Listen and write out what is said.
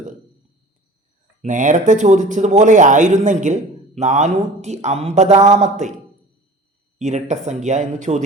നേരത്തെ ചോദിച്ചതുപോലെ ആയിരുന്നെങ്കിൽ 450-ാമത്തെ ഇരട്ട സംഖ്യ എന്ന്.